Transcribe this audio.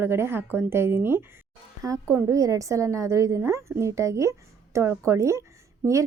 ಒಳಗಡೆ ಹಾಕ್ಕೊತಾ ಇದ್ದೀನಿ. ಹಾಕ್ಕೊಂಡು ಎರಡು ಸಲನಾದರೂ ಇದನ್ನು ನೀಟಾಗಿ ತೊಳ್ಕೊಳ್ಳಿ. ನೀರು.